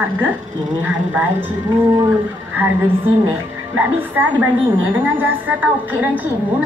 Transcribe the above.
Harga? Ini hari baik, Cik Bun. Harga di sini tak bisa dibandingin dengan jasa tauke dan Cik Bun.